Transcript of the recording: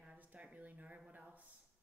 I just don't really know what else.